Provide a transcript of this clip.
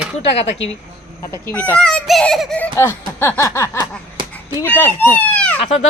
तू टाक आता किवी, आता किवी टाक, किवी टाक. असं.